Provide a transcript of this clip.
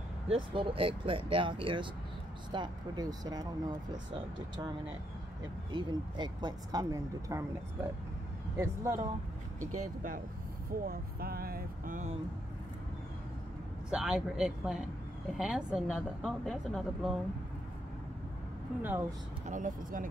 This little eggplant down here stopped producing. I don't know if it's a determinate, if even eggplants come in determinates, but it's little. It gave about 4 or 5. It's an ivory eggplant. It has another, oh, there's another bloom. Who knows? I don't know if it's going to